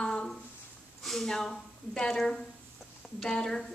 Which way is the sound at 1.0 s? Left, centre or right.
Centre.